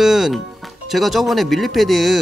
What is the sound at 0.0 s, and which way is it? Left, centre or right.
Speech, centre.